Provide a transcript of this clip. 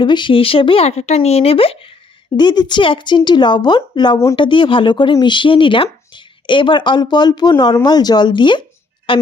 সেই হিসেবেই আটাটা নিয়ে নেবে। দিয়ে দিচ্ছি এক চিমটি লবণ। লবণটা দিয়ে ভালো করে মিশিয়ে নিলাম। এবার অল্প অল্প নর্মাল জল দিয়ে আমি